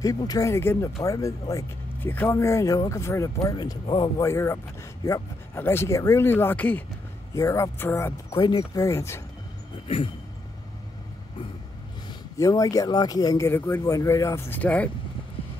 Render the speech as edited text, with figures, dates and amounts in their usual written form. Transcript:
People trying to get an apartment, like if you come here and you're looking for an apartment, oh boy, you're up, you're up. Unless you get really lucky, you're up for quite an experience. You might get lucky and get a good one right off the start.